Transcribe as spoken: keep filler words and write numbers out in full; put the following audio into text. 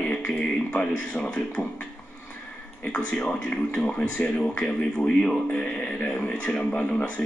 È che in palio ci sono tre punti. E così oggi l'ultimo pensiero che avevo io era c'era in ballo una serie.